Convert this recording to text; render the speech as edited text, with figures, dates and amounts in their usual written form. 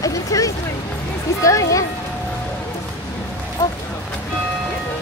He's going, yeah. Oh.